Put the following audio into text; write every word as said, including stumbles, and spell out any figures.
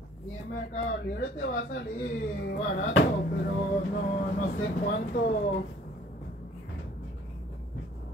Y en Mercado Libre te va a salir barato, pero no, no sé cuánto.